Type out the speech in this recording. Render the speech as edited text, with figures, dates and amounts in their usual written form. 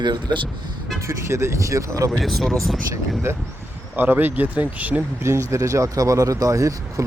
Verdiler. Türkiye'de 2 yıl arabayı sorunsuz bir şekilde arabayı getiren kişinin birinci derece akrabaları dahil.